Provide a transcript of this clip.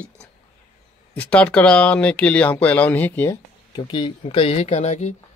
Start कराने के लिए हमको अलाउ नहीं किए, क्योंकि उनका यही कहना है कि।